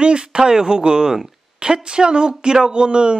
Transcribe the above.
슈팅스타의 hook은 catchy한 hook이라고는.